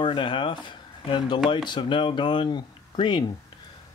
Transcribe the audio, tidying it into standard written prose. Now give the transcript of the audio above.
And a half, and the lights have now gone green.